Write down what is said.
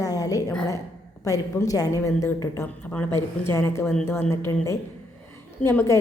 ആയാൽ നമ്മളെ പരിപ്പും ചേനയും വെന്ത് കിട്ടും കേട്ടോ. അപ്പോൾ നമ്മളെ പരിപ്പും ചേനയൊക്കെ വെന്ത് വന്നിട്ടുണ്ട്. ഇനി നമുക്ക്.